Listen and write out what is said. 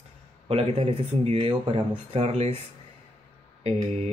Hola, ¿qué tal? Este es un video para mostrarles.